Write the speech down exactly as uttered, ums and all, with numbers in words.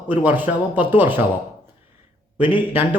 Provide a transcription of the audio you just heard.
ഒരു വർഷമാവാം, പത്ത് വർഷമാവാം. ഇനി രണ്ട്.